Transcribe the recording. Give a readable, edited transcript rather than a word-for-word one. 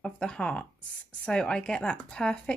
of the hearts, so I get that perfect.